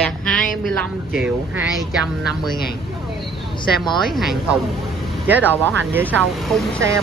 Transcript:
25.250.000. Xe mới hàng thùng. Chế độ bảo hành như sau: khung xe.